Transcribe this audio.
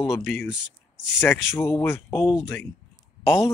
Abuse, sexual withholding. All